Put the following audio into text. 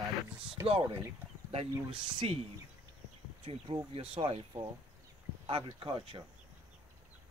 The slurry that you receive to improve your soil for agriculture.